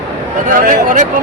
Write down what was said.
অনেক।